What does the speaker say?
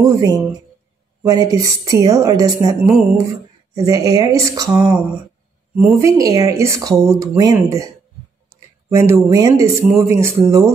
Moving. When it is still or does not move, the air is calm. Moving air is called wind. When the wind is moving slowly,